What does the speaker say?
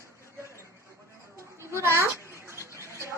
Tripura.